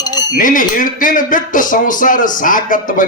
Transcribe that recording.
ನಿನ್ನ ಹೆಂಡತಿನ ಬಿಟ್ಟು ಸಂಸಾರ ಸಾಕತ್.